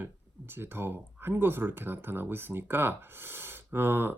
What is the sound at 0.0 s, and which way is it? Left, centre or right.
Speech, right.